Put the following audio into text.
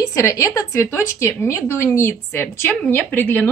Бисера. Это цветочки медуницы. Чем мне приглянулись?